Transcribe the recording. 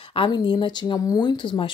A menina tinha muitos